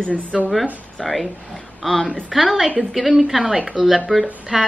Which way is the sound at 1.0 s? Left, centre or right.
Centre.